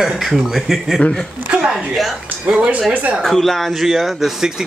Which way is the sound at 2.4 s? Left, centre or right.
Right.